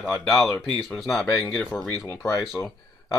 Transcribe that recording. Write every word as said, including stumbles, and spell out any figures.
A dollar a piece, but it's not bad. You can get it for a reasonable price. So.